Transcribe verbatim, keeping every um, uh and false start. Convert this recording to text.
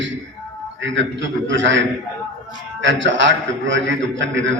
श्री दत्तू भिकू साहेब यांचं आठ फेब्रुवारी दुःखद निधन.